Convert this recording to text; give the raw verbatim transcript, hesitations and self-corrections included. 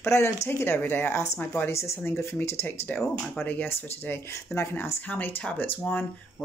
But I don't take it every day. I ask my body, is there something good for me to take today? Oh, I got a yes for today. Then I can ask how many tablets, one or